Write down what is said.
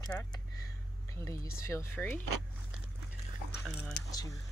Track, please feel free to.